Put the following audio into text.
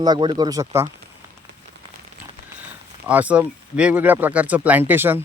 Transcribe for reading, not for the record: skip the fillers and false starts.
लागवड करू शकता. असं वेगवेगळ्या प्रकारचं प्लांटेशन.